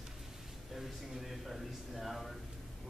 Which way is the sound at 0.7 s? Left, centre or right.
Centre.